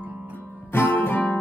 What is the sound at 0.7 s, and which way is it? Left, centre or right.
Guitar, left.